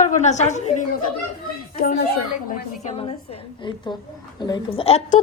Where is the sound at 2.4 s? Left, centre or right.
Left.